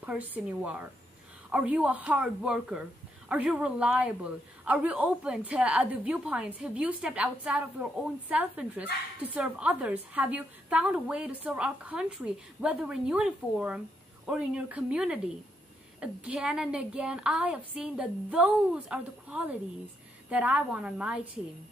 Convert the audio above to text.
Person you are. Are you a hard worker? Are you reliable? Are you open to other viewpoints? Have you stepped outside of your own self-interest to serve others? Have you found a way to serve our country, whether in uniform or in your community? Again and again, I have seen that those are the qualities that I want on my team.